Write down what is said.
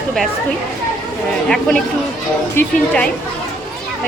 তো ব্যস্তই। এখন একটু টিফিন টাইম।